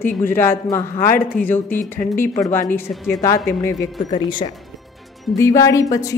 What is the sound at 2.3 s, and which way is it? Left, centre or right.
Speech, centre.